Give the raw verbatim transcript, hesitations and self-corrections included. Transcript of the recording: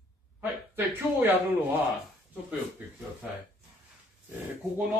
はい。で、今日やるのは、ちょっと寄ってください。えー、ここの。